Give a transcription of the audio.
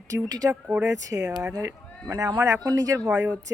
ডিউটিটা করেছে, মানে আমার এখন নিজের ভয় হচ্ছে।